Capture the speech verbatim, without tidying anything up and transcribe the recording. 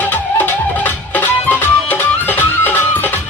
(no speech)